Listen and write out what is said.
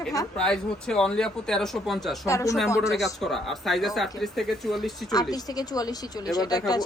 Price হচ্ছে only আপু 1350, সম্পূর্ণ এমব্রয়ডারি কাজ করা। আর সাইজ আছে 38 থেকে 44, 46। 38 থেকে 44, 46। এটা একটা।